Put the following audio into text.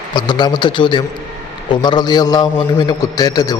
12-ാമത്തെ ചോദ്യം, ഉമർ റളിയല്ലാഹു അൻഹുവിന് കുത്തേറ്റത്?